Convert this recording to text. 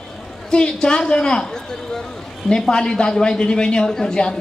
ती 4 जना नेपाली दाजुभाइ दिदीबहिनीहरूको ज्यान।